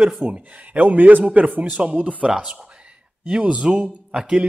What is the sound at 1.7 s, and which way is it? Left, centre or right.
Speech, right.